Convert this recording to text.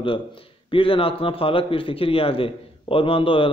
Birden aklına parlak bir fikir geldi. Ormanda.